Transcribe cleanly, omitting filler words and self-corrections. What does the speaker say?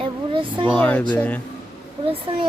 Burası niye açık? Vay be. Burası niye